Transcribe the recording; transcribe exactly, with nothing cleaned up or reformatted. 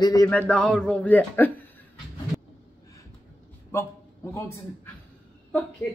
Vais les mettre dehors, je vous reviens. Bon, on continue. OK.